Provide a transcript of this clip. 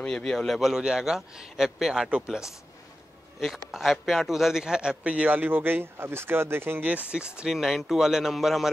में ये भी अवेलेबल हो जाएगा एप्पे ऑटो प्लस। एक एप्पे ऑटो उधर दिखा है, एप्पे ये वाली हो गई। अब इसके बाद देखेंगे 6392 वाले नंबर हमारे।